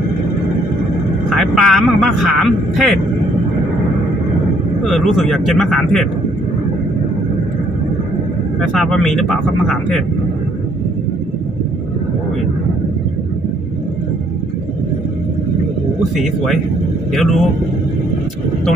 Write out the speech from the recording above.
ขายปลามั่งมะขามเทศ รู้สึกอยากกินมะขามเทศ ไม่ทราบว่ามีหรือเปล่าครับมะขามเทศ โอ้ย โอ้โหสีสวยเดี๋ยวดู